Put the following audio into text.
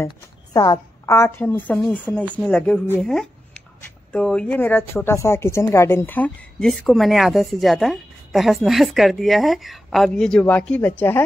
7, 8 है मौसमी इस समय इसमें लगे हुए हैं। तो ये मेरा छोटा सा किचन गार्डन था जिसको मैंने आधा से ज़्यादा तहस नहस कर दिया है। अब ये जो बाकी बचा है।